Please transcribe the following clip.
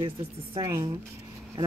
It's the same. And